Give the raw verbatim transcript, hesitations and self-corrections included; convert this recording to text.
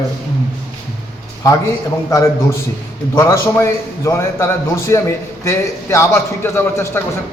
ভাগি এবং তারে ধরছি। ধরার সময় যখন তারা ধরছি আমি, তে তে আবার ছুটে যাওয়ার চেষ্টা করছে।